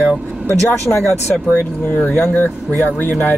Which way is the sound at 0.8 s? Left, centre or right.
Left.